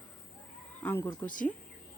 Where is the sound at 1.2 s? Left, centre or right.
Left.